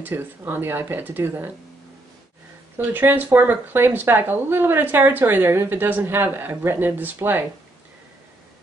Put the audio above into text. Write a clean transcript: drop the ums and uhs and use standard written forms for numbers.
Bluetooth on the iPad to do that. So the Transformer claims back a little bit of territory there, even if it doesn't have a Retina display.